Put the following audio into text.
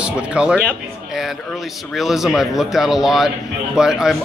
With color. Yep. And early surrealism I've looked at a lot, but I'm